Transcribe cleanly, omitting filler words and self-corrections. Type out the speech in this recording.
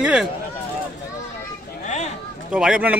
तो भाई अपना।